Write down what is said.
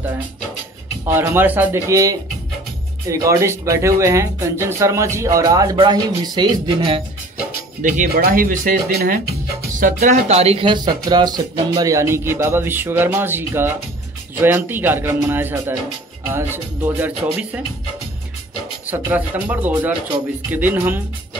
है। और हमारे साथ देखिए रिकॉर्डिस्ट बैठे हुए हैं कंचन शर्मा जी। और आज बड़ा ही विशेष दिन है, देखिए बड़ा ही विशेष दिन है, 17 तारीख है, 17 सितंबर, यानी कि बाबा विश्वकर्मा जी का जयंती कार्यक्रम मनाया जाता है। आज 2024 है, 17 सितंबर 2024 के दिन हम।